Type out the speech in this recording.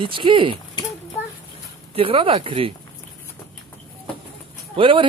Çikî? Tî xira da kirî. Were, were.